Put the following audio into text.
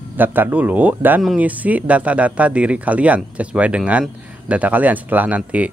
Daftar dulu dan mengisi data-data diri kalian sesuai dengan data kalian. Setelah nanti